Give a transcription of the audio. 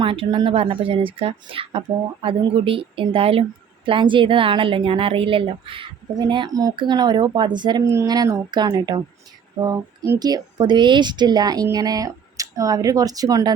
മാറ്റണമെന്ന് പറഞ്ഞപ്പോൾ ജനുഷ്ക അപ്പോൾ അതും കൂടി എന്തായാലും പ്ലാൻ ചെയ്തതാണല്ലോ, ഞാനറിയില്ലല്ലോ. അപ്പോൾ പിന്നെ മോൾക്ക് ഇങ്ങനെ ഓരോ പാദസരം ഇങ്ങനെ നോക്കുകയാണ് കേട്ടോ. അപ്പോൾ എനിക്ക് പൊതുവേ ഇഷ്ടമില്ല ഇങ്ങനെ അവർ കുറച്ച് കൊണ്ടുവന്ന്.